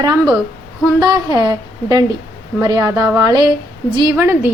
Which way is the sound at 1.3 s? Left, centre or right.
Centre.